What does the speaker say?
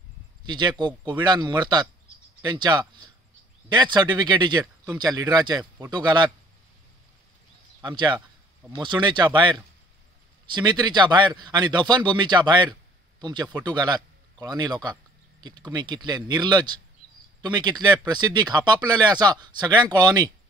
की जे कोविडान मरतात तेंच्या डेथ सर्टिफिकेटीचेर तुमच्या लिडराचे फोटो घालात. आमच्या मसुणेच्या भायर, सिमेत्रीच्या भायर आनी दफनभुमीच्या भायर तुमचे फोटो घालात. कळोनी लोकांक की तुमी कितले निर्लज, तुमी कितले प्रसिद्धीक हापापलेले आसा सगळ्यांक कळोनी.